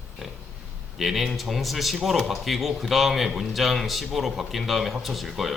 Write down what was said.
네. 얘는 정수 15로 바뀌고 그 다음에 문장 15로 바뀐 다음에 합쳐질 거예요.